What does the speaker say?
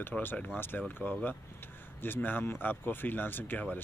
थोड़ा सा advance level का होगा, जिसमें हम आपको फ्रीलांसिंग के हवाले।